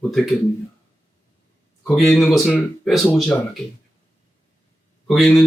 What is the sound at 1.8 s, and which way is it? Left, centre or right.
Speech, centre.